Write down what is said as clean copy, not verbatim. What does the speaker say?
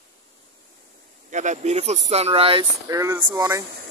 Got that beautiful sunrise early this morning.